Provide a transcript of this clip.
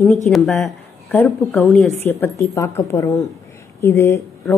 இன்னைக்கு நம்ம கருப்பு கவுனி அரிசியை பற்றி பார்க்க போகிறோம். இது